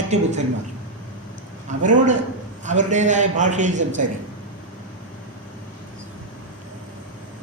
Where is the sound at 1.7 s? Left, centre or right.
Right.